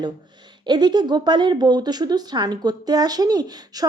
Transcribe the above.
এদিকে গোপালের বউ তো শুধু স্নান করতে আসেনি,